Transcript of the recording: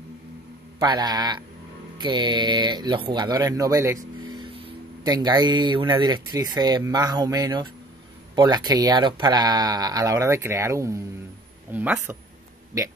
Para que los jugadores noveles tengáis unas directrices más o menos por las que guiaros para a la hora de crear un mazo. Bien.